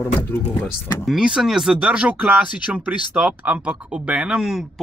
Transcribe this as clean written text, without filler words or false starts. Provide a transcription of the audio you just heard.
Moramo drugo vrsto. No. Nissan je zadržal klasičen pristop, ampak obenem.